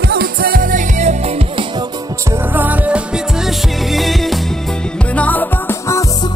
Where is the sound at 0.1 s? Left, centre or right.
Right.